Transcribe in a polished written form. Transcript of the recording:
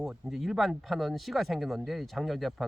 이제 일반 파는 씨가 생겼는데 장렬대파.